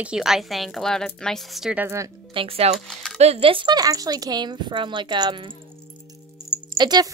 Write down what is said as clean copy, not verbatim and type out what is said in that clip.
Cute, I think. A lot of my sister doesn't think so. But this one actually came from like a different.